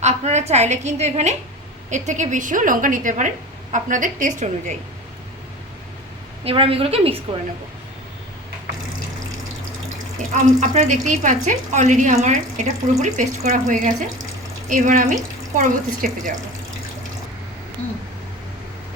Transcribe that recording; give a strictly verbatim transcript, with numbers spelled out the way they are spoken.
আপনারা চাইলে কিন্তু এখানে এর থেকে বেশিও লঙ্কা নিতে পারেন আপনাদের টেস্ট অনুযায়ী। এবার আমি এগুলোকে মিক্স করে নেব। আপনারা দেখতেই পাচ্ছেন অলরেডি আমার এটা পুরোপুরি পেস্ট করা হয়ে গেছে। এবার আমি পরবর্তী স্টেপে যাব।